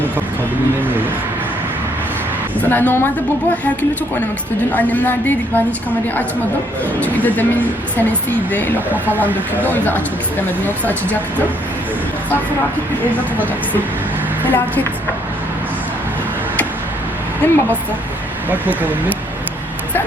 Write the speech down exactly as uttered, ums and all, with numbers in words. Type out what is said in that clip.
Kabullenemiyorlar. Mesela normalde baba Herkül'le çok oynamak istiyor. Dün annemlerdeydik. Ben hiç kamerayı açmadım. Çünkü dedemin senesiydi. Lokma falan döküldü. O yüzden açmak istemedim. Yoksa açacaktım. Sen felaket bir evlat olacaksın. Felaket. Değil mi babası? Bak bakalım bir. Sen